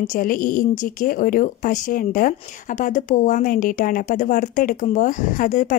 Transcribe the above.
വെച്ചാൽ ഈ ഇഞ്ചിക്ക് ഒരു പശയുണ്ട്, അപ്പോൾ അത് പോവാൻ വേണ്ടിയിട്ടാണ്. അപ്പോൾ അത് വറുത്തെടുക്കുമ്പോൾ അത്.